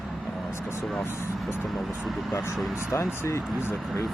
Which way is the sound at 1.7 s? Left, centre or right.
Centre.